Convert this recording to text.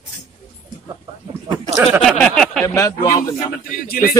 में जवाब दिन्ना।